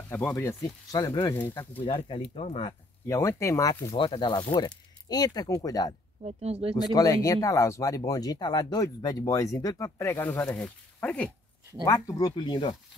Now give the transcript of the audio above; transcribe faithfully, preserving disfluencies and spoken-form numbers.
É bom abrir assim. Só lembrando, gente, a gente tá com cuidado que ali tem uma mata. E aonde tem mata em volta da lavoura, entra com cuidado. Vai ter uns dois Os coleguinhas tá lá, os maribondinhos tá lá, doidos, bad boyzinhos, doidos pra pregar nos olhos da gente. Olha aqui, é. Quatro brotos lindos, ó.